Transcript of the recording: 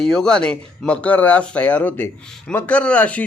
योगाने मकर रास तयार होते. मकर राशी.